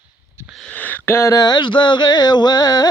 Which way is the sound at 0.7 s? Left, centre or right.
Left.